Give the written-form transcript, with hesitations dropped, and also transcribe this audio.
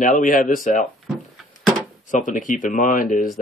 Now that we have this out, something to keep in mind is